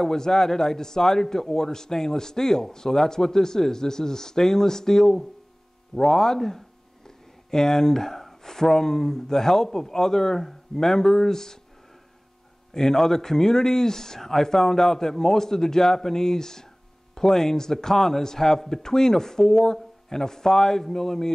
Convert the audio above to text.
Was at it, I decided to order stainless steel. So that's what this is. This is a stainless steel rod, and from the help of other members in other communities, I found out that most of the Japanese planes, the Kannas, have between a 4 and a 5 millimeter.